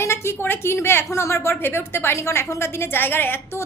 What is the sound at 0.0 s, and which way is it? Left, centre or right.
A woman's voice, left.